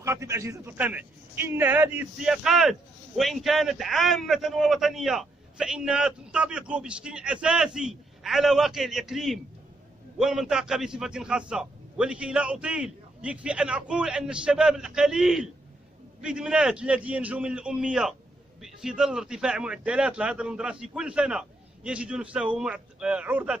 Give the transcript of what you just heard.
أخاطب أجهزة القمع. إن هذه السياقات وإن كانت عامة ووطنية فإنها تنطبق بشكل أساسي على واقع الإقليم والمنطقة بصفة خاصة. ولكي لا أطيل، يكفي أن أقول أن الشباب القليل بدمنات الذي ينجو من الأمية في ظل ارتفاع معدلات الهدر المدرسي كل سنة يجد نفسه عرضة.